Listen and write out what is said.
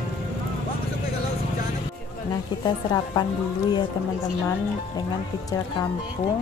Nah, kita sarapan dulu ya teman-teman dengan pecel kampung.